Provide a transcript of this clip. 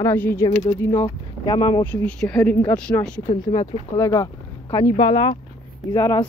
Na razie idziemy do Dino. Ja mam oczywiście heringa 13 cm, kolega kanibala. I zaraz